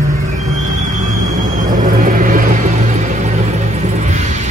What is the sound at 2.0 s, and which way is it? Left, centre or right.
Vehicle, right.